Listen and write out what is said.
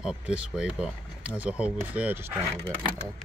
up this way, but as the hole was there, I just went with it.